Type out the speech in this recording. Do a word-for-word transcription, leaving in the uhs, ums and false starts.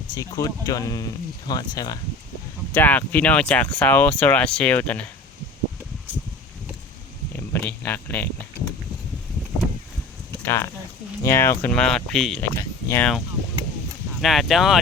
สิขุดจนฮอดใช่ปะ จากพี่น้องจากเสาโซลาร์เซลล์ตัวนะ เห็นบ่ดิหลักแรกนะ กะ ยาวขึ้นมาฮอดพี่แล้วก็ยาว น่าจะฮอด